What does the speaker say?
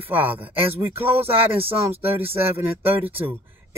Father, as we close out in Psalms 37 and 32,